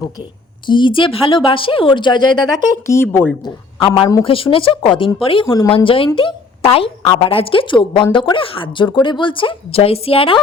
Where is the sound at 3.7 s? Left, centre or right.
Centre.